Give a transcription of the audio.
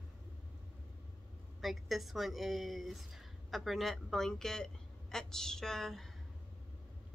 Like this one is a Bernat Blanket Extra.